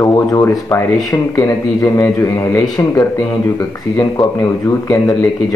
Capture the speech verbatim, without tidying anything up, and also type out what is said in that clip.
तो वो जो रिस्पायरेशन के नतीजे में जो इनहेलेशन करते हैं, जो ऑक्सीजन को अपने वजूद के अंदर लेके।